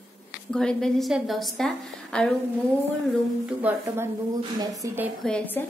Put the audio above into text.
ঘড়ীত বাজিছে 10টা আৰু মোৰ ৰুমটো বৰ্তমান বহুত মেচি টাইপ হৈ আছে।